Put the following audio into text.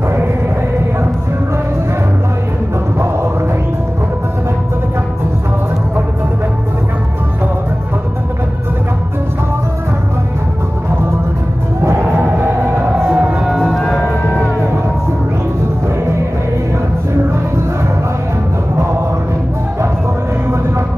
Way, hey, up she rises early in the morning. Put up in the bed with the captain's daughter, put up in the bed with the captain's daughter, put up in the bed with the captain's daughter early in the morning. Way, hey, up she rises, way, hey, up she rises, way, hey, up she rises early in the morning. Watch for the when the